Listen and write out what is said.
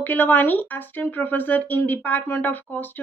Kokilavani, Assistant Professor in Department of Cost